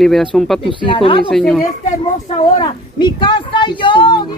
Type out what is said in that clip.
Liberación para tus hijos, mi Señor. En esta hermosa hora, mi casa y yo.